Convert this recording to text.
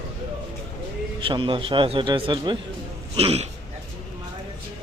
সন্ধ্যা 6:30টায় ছাড়বে।